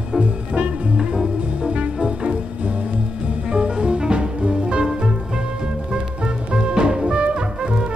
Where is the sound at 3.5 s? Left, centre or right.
Right.